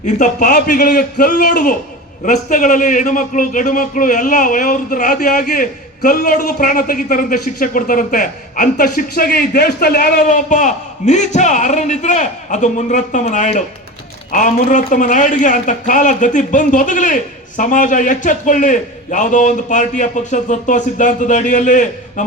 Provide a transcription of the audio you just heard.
ಇಂಥ ಪಾಪಿಗಳಿಗೆ ಕಲ್ಲೊಡೆದು ರಸ್ತೆಗಳಲ್ಲಿ ಹೆಣ್ಣುಮಕ್ಕಳು, ಗಂಡು ಮಕ್ಕಳು ಎಲ್ಲ ವಯೋವೃದ್ಧರಾದಿಯಾಗಿ ಕಲ್ಲೊಡೆದು ಪ್ರಾಣ ತೆಗಿತಾರಂತೆ, ಶಿಕ್ಷೆ ಕೊಡ್ತಾರಂತೆ. ಅಂತ ಶಿಕ್ಷೆಗೆ ಈ ದೇಶದಲ್ಲಿ ಯಾರು ಒಬ್ಬ ನೀಚ ಅರ್ಹನಿದ್ರೆ ಅದು ಮುನಿರತ್ನಮ ನಾಯ್ಡು. ಆ ಮುನಿರತ್ನಮ ನಾಯ್ಡುಗೆ ಅಂತ ಕಾಲ ಗತಿ ಬಂದು ಒದಗಲಿ, ಸಮಾಜ ಎಚ್ಚೆತ್ಕೊಳ್ಳಿ. ಯಾವುದೋ ಒಂದು ಪಾರ್ಟಿಯ ಪಕ್ಷದ ತತ್ವ ಸಿದ್ಧಾಂತದ ಅಡಿಯಲ್ಲಿ ನಮ್ಮ.